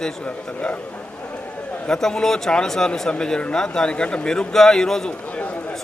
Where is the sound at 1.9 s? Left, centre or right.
Centre.